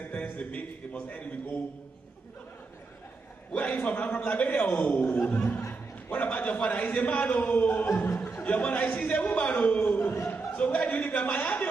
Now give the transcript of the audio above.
Sentence they make, they must end with O. Where are you from? I'm from Liberia. Oh. What about your father? He's a man. Oh. Your mother, she's a woman. Oh. So where do you live? In Miami.